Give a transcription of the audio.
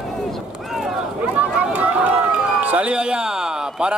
Salida ya para.